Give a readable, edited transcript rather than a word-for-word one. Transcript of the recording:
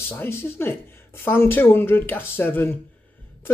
Precise, isn't it? Fan 200, gas 7. For